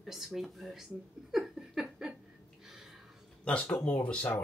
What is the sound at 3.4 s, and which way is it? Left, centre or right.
Speech, centre.